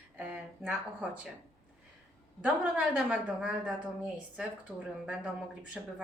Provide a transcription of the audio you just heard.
Na Ochocie. Dom Ronalda McDonalda to miejsce, w którym będą mogli przebywać.